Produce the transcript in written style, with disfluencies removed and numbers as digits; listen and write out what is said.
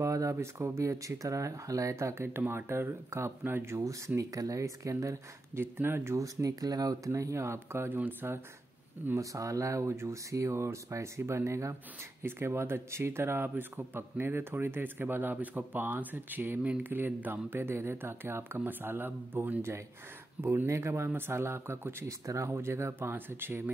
बाद आप इसको भी अच्छी तरह हिलाएं ताकि टमाटर का अपना जूस निकले। इसके अंदर जितना जूस निकलेगा उतना ही आपका जो सा मसाला है वो जूसी और स्पाइसी बनेगा। इसके बाद अच्छी तरह आप इसको पकने दें थोड़ी देर। इसके बाद आप इसको 5 से 6 मिनट के लिए दम पे दे दें ताकि आपका मसाला भुन जाए। भूनने के बाद मसाला आपका कुछ इस तरह हो जाएगा 5 से 6 मिनट।